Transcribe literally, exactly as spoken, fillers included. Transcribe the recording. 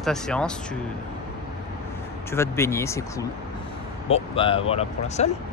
Ta séance, tu, tu vas te baigner, c'est cool. Bon, bah voilà pour la salle.